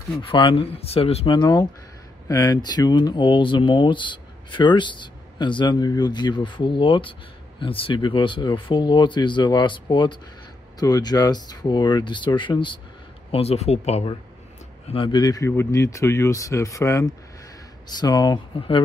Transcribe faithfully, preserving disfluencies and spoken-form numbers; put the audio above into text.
Find service manual and tune all the modes first, and then we will give a full load and see, because a full load is the last spot to adjust for distortions on the full power. And I believe you would need to use a fan. So.